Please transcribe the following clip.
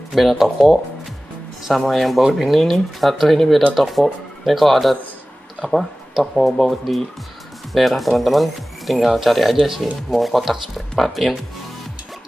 Beda toko, sama yang baut ini nih, satu ini beda toko. Jadi kalau ada apa toko baut di daerah teman-teman, tinggal cari aja sih mau kotak seperempat in.